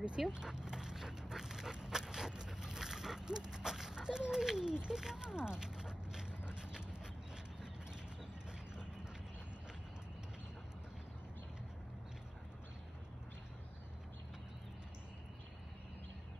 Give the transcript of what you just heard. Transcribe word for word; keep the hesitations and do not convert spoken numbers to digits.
Heel. Come on. Good boy. Good job.